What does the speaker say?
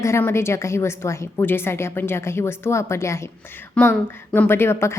घरामध्ये ज्या काही वस्तू आहे, पूजेसाठी आपण ज्या काही वस्तू वापरल्या आहे, मग गणपती बाप्पा.